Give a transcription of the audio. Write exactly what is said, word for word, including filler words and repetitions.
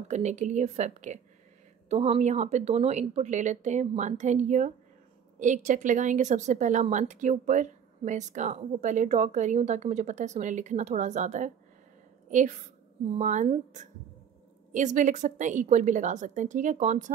करने के लिए फेब के। तो हम यहाँ पे दोनों इनपुट ले लेते हैं, month and year. एक चेक लगाएंगे सबसे पहला मंथ के ऊपर। मैं इसका वो पहले ड्रॉ कर रही हूँ ताकि मुझे पता है इसमें मैंने लिखना थोड़ा ज़्यादा है। If month is भी लिख सकते हैं, इक्वल भी लगा सकते हैं, ठीक है। कौन सा?